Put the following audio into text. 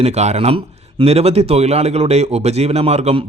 കാരണം. നിരവധി തൊഴിലാളികളുടെ ഉപജീവനമാർഗം.